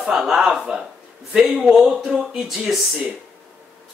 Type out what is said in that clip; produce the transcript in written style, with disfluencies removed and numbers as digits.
Falava, veio outro e disse: